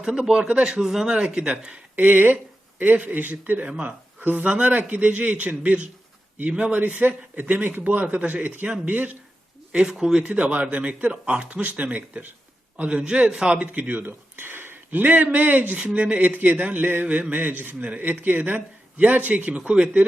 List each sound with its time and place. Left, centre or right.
0.0 s speech: centre
2.0 s speech: right
9.9 s speech: centre
10.2 s speech: centre